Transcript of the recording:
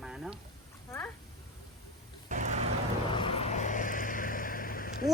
มาเนาะ ฮะ?